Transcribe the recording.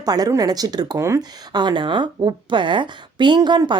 பலரும் நினச்சிட்டு இருக்கோம். ஆனால் உப்பை பீங்கான்.